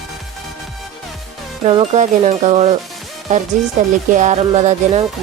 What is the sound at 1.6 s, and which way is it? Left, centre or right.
Music, centre.